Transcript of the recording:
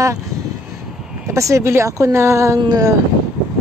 Tapos bibili ako ng